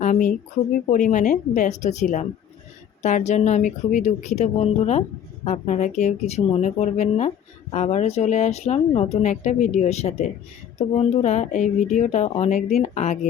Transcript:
আমি খুবই পরিমাণে ব্যস্ত ছিলাম, তার জন্য আমি খুবই দুঃখিত বন্ধুরা, আপনারা কেউ কিছু মনে করবেন না। আবারও চলে আসলাম নতুন একটা ভিডিওর সাথে। তো বন্ধুরা, এই ভিডিওটা অনেক দিন আগে।